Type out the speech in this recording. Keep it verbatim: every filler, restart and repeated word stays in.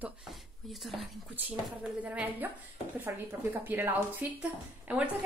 Voglio tornare in cucina a farvelo vedere meglio, per farvi proprio capire l'outfit. È molto